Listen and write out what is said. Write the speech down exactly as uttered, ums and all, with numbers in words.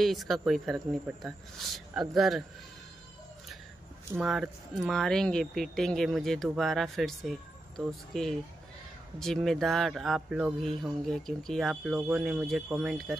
इसका कोई फ़र्क नहीं पड़ता। अगर मार मारेंगे पीटेंगे मुझे दोबारा फिर से तो उसके ज़िम्मेदार आप लोग ही होंगे, क्योंकि आप लोगों ने मुझे कमेंट कर।